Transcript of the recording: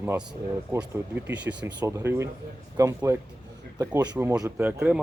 У нас коштує 2700 гривень комплект. Також ви можете окремо.